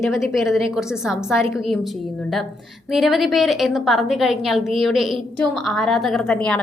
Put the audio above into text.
നിരവധി പേർ ഇതിനെക്കുറിച്ച് സംസാരിക്കുകയും ചെയ്യുന്നുണ്ട്. നിരവധി പേർ എന്ന് പറഞ്ഞു കഴിഞ്ഞാൽ ദിയയുടെ ഏറ്റവും ആരാധകർ തന്നെയാണ്.